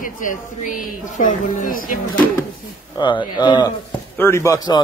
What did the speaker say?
It's a three That's probably what it is. Different foods. All right, $30 on.